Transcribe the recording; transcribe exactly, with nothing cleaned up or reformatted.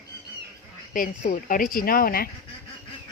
เป็นสูตร original นะ